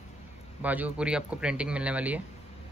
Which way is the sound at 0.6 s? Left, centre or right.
Centre.